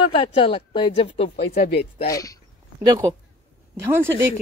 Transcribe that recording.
बहुत अच्छा लगता है जब तुम पैसा भेजता है. देखो, ध्यान से देख.